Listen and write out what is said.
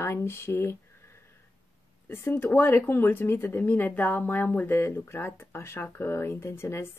Ani și sunt oarecum mulțumită de mine, dar mai am mult de lucrat, așa că intenționez.